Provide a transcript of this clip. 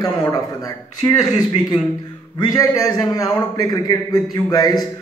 Come out after that. Seriously speaking, Vijay tells him, I want to play cricket with you guys.